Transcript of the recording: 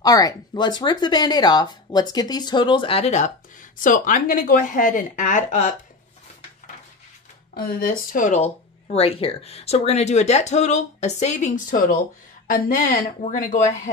All right, let's rip the Band-Aid off. Let's get these totals added up. So I'm going to go ahead and add up this total right here. So we're going to do a debt total, a savings total, and then we're going to go ahead.